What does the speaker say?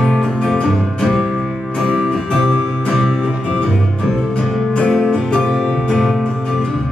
(no speech)